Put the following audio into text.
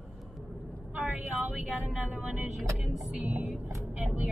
All right, y'all, we got another one, as you can see, and we